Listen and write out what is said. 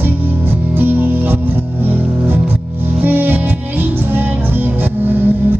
(no speech)